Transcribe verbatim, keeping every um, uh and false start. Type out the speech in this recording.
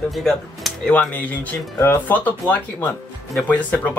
Obrigado. Eu amei, gente. Uh, Photoplock, mano, depois dessa propaganda.